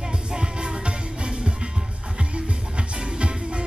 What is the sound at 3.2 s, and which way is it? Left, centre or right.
Music, right.